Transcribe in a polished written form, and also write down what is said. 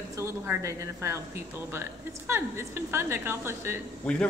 It's a little hard to identify all the people, but it's fun. It's been fun to accomplish it. We've never